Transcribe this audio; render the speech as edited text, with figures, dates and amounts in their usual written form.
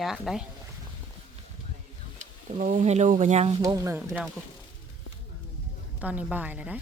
ยะได้ แต่ว่าวงไฮโลก็ยังวงหนึ่งพี่น้อง ตอนนี้บ่ายแล้วได้